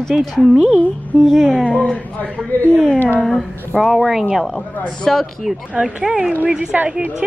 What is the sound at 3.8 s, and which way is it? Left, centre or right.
Speech, centre.